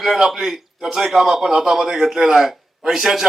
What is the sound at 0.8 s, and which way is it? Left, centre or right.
A man's voice, centre.